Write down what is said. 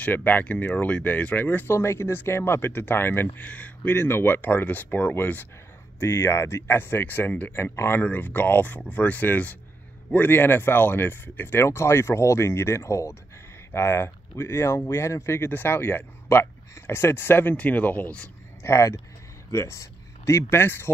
Back in the early days, right? We were still making this game up at the time, and we didn't know what part of the sport was the ethics and honor of golf versus we're the NFL, and if they don't call you for holding, you didn't hold. We hadn't figured this out yet. But I said 17 of the holes had this. The best hole.